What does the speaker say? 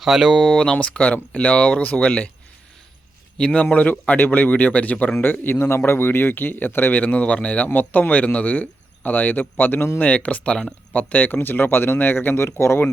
Hello നമസ്കാരം, എല്ലാവർക്കും സുഖമല്ലേ? ഇന്ന് നമ്മളൊരു അടിപൊളി വീഡിയോ പരിചയപ്പെടുന്നുണ്ട്. ഇന്ന് നമ്മുടെ വീഡിയോയ്ക്ക് എത്ര വരുന്നത് പറഞ്ഞുതരാം. മൊത്തം വരുന്നത് അതായത് 11 ഏക്കർ സ്ഥലമാണ്. 10 ഏക്കറിന് ചില്ലറ 11 ഏക്കർക്ക് എന്തോ ഒരു കുറവുണ്ട്.